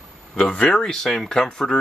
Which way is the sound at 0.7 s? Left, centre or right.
Centre.